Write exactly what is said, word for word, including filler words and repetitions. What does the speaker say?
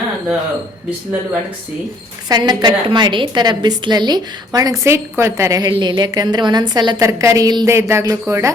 ಒಂದು ಬಿಸಿಲಲ್ಲಿ ಒಣಗಿಸಿ ಸಣ್ಣ ಕಟ್ ಮಾಡಿ ಈ ತರ ಬಿಸಿಲಲ್ಲಿ ಒಣಗಿಸಿ ಇಟ್ಕೊಳ್ತಾರೆ ಹಳ್ಳಿಯಲ್ಲಿ. ಯಾಕಂದ್ರೆ ಒಂದೊಂದ್ಸಲ ತರಕಾರಿ ಇಲ್ಲದೆ ಇದ್ದಾಗ್ಲೂ ಕೂಡ.